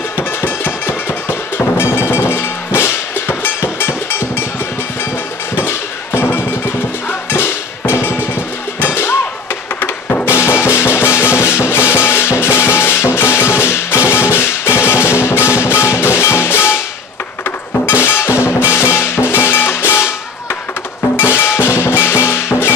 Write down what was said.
(no speech)